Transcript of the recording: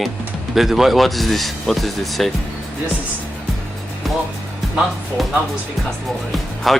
Dedi, what is this? What is this say? This is more not for non-Muslim customer only. How